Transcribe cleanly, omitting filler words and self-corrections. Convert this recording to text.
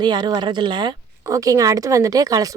யாரும் வர்றதில்ல. ஓகேங்க, அடுத்து வந்துட்டு கலசம்.